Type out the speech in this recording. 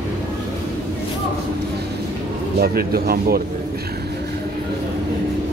La ville de Hambourg.